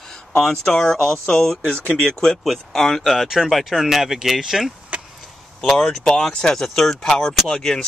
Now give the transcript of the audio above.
OnStar also can be equipped with turn-by-turn navigation. Large box has a third power plug-in